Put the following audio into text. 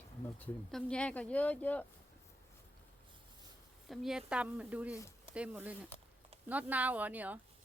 Not him. ตำแยก็เยอะเยอะตำแยตำน่ะดูดิ เต็มหมดเลยเนี่ย Not now เหรอเนี่ยเหรอ